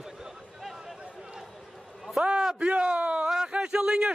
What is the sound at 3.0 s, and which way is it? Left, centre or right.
Speech, right.